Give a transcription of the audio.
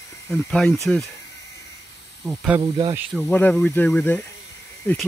and painted or pebble dashed or whatever we do with it, it'll